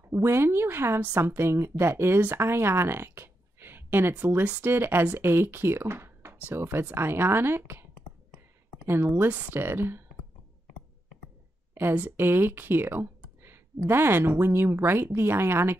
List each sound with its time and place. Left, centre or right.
0.1 s speech: right
8.8 s speech: right
11.7 s speech: right